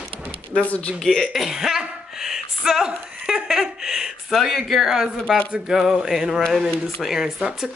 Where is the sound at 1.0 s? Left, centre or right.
Centre.